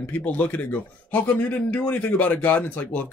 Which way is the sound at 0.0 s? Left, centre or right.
Centre.